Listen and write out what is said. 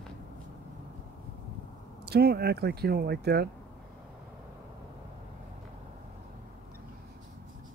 Don't act like you don't like that.